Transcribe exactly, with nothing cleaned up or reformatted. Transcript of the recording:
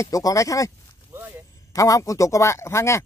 Chuột còn đây Khang ơi. Không không, con chuột có ba khoan nha.